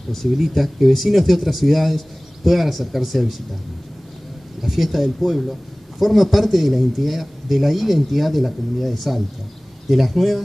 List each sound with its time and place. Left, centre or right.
0.1 s a man's voice: centre
4.6 s a man's voice: centre